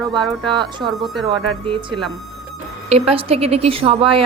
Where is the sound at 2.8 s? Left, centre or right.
Right.